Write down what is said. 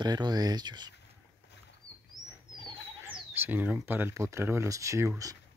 Potrero de ellos. Se vinieron para el potrero de los chivos.